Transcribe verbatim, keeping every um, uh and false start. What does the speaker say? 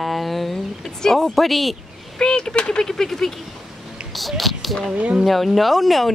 What's this? Oh, buddy. Peeky, peeky, peeky, peeky, peeky. No, no, no.